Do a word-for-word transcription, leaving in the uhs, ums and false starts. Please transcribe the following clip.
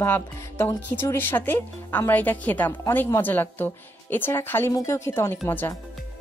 ভাব, তখন খিচুড়ির সাথে আমরা এটা খেতাম, অনেক মজা লাগতো। এছাড়া খালি মুখেও খেতে অনেক মজা।